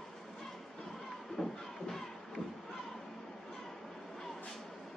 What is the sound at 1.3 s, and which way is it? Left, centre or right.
Music, centre.